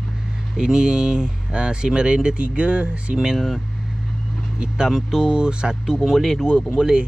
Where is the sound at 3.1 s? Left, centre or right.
Centre.